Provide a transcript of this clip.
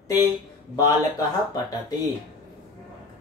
ते बालकः पठति।